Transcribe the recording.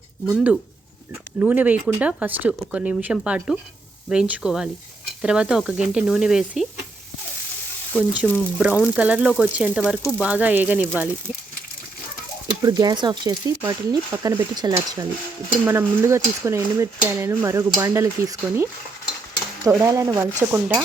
ముందు నూనె వేయకుండా ఫస్ట్ ఒక నిమిషం పాటు వేయించుకోవాలి. తర్వాత ఒక గంటె నూనె వేసి కొంచెం బ్రౌన్ కలర్లోకి వచ్చేంత వరకు బాగా ఏగనివ్వాలి. ఇప్పుడు గ్యాస్ ఆఫ్ చేసి వాటిని పక్కన పెట్టి చల్లార్చాలి. ఇప్పుడు మనం ముందుగా తీసుకున్న ఎండుమిరపకాయలను మరొక బాండలు తీసుకొని తొడాలను వలచకుండా.